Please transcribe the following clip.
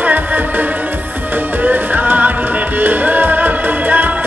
เดินอายเดือ